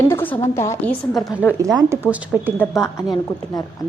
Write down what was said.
ఎందుకు సమంత ఈ సందర్భంలో ఇలాంటి పోస్ట్ పెట్టిందబ్బా అని అనుకుంటున్నారు.